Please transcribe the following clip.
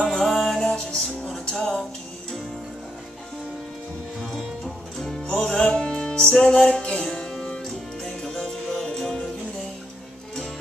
Mind, I just wanna talk to you. Hold up, say that again. Think I love you, but I don't know your name.